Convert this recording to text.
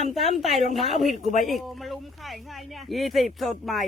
ซ้ำใส่รองเท้าผิดกูไปอีก โอ้มาลุมไข่ไงเนี่ย 20สดใหม่